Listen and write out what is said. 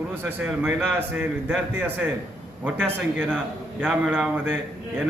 पुरुष असेल, महिला असेल, विद्यार्थी असेल, मोठ्या संख्येनं या मेळाव्यामध्ये येणार.